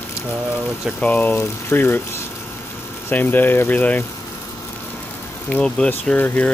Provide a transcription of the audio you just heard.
What's it called? Tree roots. Same day, everything. A little blister here.